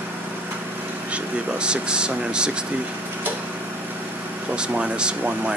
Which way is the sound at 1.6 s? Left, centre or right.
Centre.